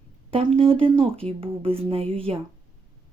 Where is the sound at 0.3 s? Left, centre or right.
Right.